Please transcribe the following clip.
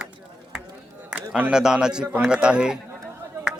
अन्नदानाची पंगत आहे.